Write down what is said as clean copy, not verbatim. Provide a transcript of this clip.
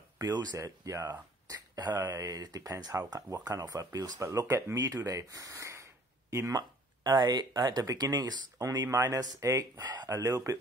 Abuse it, yeah. It depends what kind of abuse. But look at me today. At the beginning it's only -8, a little bit.